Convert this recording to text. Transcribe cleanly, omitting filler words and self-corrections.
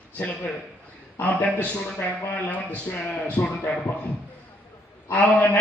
சில பேர் அவன் 10th ஸ்டூடெண்ட்டாக இருப்பான், 11th ஸ்டூடெண்ட்டாக இருப்பான். அவங்க.